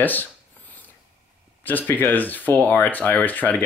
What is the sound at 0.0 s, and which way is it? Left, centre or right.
Speech, left.